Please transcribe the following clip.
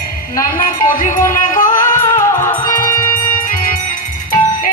না না করিব না গো।